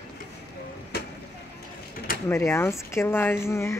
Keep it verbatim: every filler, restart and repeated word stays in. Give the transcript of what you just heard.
Марианские лазни.